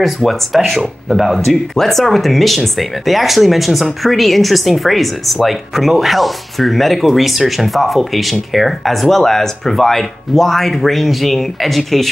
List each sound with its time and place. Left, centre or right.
0.0 s speech: centre